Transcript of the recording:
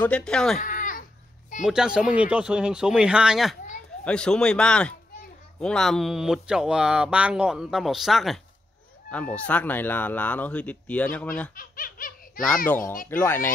Số tiếp theo này, 160.000 cho số hình số 12 nhá. Hình số 13 này cũng là một chậu ba ngọn tam bảo sắc này. Tam bảo sắc này là lá nó hơi tía tía nhá các bác nhá. Lá đỏ, cái loại này.